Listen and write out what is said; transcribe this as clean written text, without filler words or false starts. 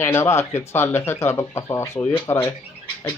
يعني راكد صار له فترة بالقفص ويقرأ.